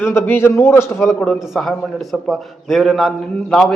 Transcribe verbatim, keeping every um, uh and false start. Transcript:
ಬೀಜ ನೂರಷ್ಟು ಫಲ ಕೊಡುವಂತೆ ಸಹಾಯ ಮಾಡಿ ನಡೆಸಪ್ಪ ದೇವರೇ. ನಾನು ನಿನ್ನ ನಾವು.